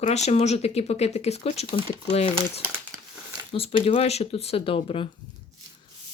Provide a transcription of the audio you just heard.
Краще, може, такі пакетики скотчиком підклеювати. Ну, сподіваюся, що тут все добре.